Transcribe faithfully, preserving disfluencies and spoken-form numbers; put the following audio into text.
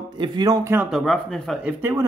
If you don't count the roughness, if they would